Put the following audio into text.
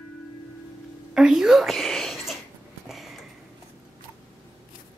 Are you okay?